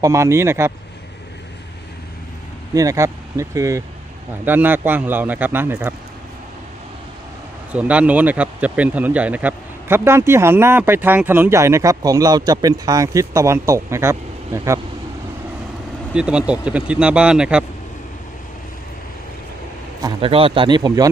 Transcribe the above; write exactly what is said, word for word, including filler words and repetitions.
ประมาณนี้นะครับ นี่นะครับนี่คือ ด้านหน้ากว้างของเรานะครับนะนะครับ ส่วนด้านโน้นนะครับจะเป็นถนนใหญ่นะครับ ครับด้านที่หันหน้าไปทางถนนใหญ่นะครับ ของเราจะเป็นทางทิศตะวันตกนะครับนะครับ ทิศตะวันตกจะเป็นทิศหน้าบ้านนะครับ อ่าแล้วก็จากนี้ผมย้อน